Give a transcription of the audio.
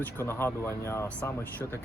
Нагадування саме, що таке.